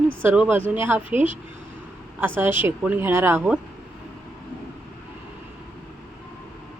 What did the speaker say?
सर्व बाजूने हा फिश असा शेकून घेणार आहोत.